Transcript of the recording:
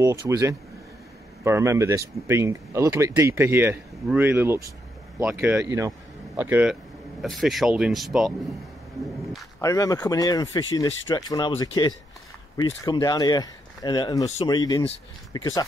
Water was in. But I remember this being a little bit deeper here. Really looks like a, you know, like a fish holding spot. I remember coming here and fishing this stretch when I was a kid. We used to come down here in the summer evenings because